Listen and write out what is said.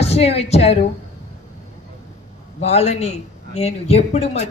ఆశ్రయం ఇచ్చారు. వాళ్ళని నేను ఎప్పుడు.